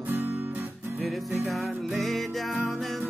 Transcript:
Did you think I'd lay down and